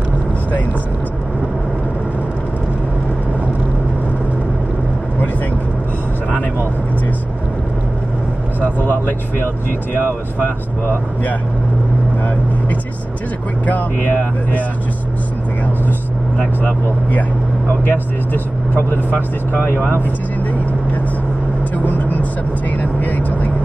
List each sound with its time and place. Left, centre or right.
8.7 s speech: left
13.7 s speech: left
16.3 s speech: left
19.5 s speech: left
21.7 s speech: left